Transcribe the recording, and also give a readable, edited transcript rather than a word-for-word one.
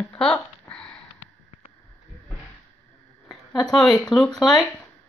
That's how it looks like.